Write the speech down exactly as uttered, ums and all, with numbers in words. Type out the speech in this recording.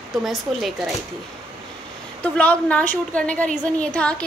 तो मैं इसको लेकर आई थी। तो व्लॉग ना शूट करने का रीज़न ये था कि।